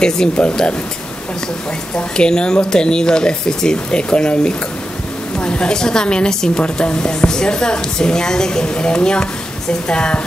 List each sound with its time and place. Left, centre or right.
0.0 s a woman's voice: centre
2.0 s a woman's voice: centre